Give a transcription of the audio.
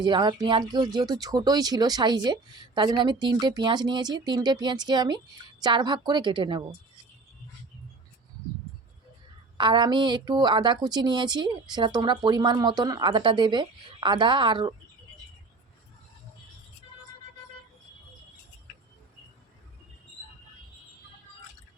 যে আমার পেঁয়াজগুলো যেহেতু ছোটোই ছিল সাইজে, তার জন্য আমি তিনটে পেঁয়াজ নিয়েছি। তিনটে পেঁয়াজকে আমি চার ভাগ করে কেটে নেব। আর আমি একটু আদা কুচি নিয়েছি, সেটা তোমরা পরিমাণ মতন আদাটা দেবে। আদা আর।